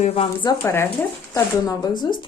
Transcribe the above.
Вам за перегляд та до нових зустрічей!